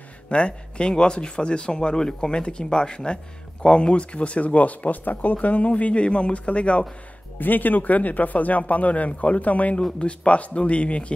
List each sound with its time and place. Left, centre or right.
0.3 s speech: left
7.3 s speech: left